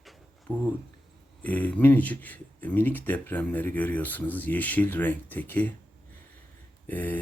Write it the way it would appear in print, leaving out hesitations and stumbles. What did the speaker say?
Bu minicik minik depremleri görüyorsunuz. Yeşil renkteki.